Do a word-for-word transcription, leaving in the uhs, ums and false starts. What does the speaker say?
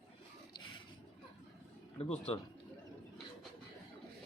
বুঝতো।